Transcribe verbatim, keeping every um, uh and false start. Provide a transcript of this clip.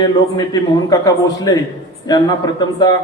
लोकनेते मोहनकाका भोसले यांना प्रथमतः.